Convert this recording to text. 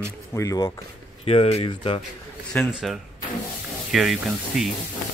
Will work. Here is the sensor. Here you can see.